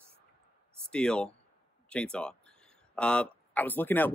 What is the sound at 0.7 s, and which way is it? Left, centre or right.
Speech, centre.